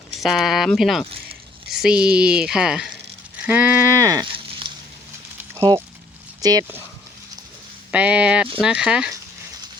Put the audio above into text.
สามพี่น้อง สี่ค่ะ ห้า หก เจ็ด แปดนะคะ